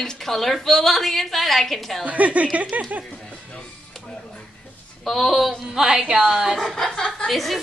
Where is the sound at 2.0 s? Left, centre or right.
Right.